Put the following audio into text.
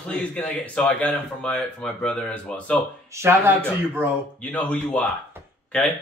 Please, can I get? So I got them from my brother as well. So shout out to you, bro. You know who you are. Okay.